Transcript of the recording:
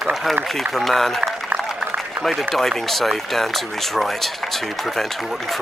The homekeeper man made a diving save down to his right to prevent Horton from